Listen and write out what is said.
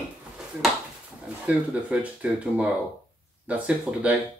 And still to the fridge till tomorrow. That's it for today.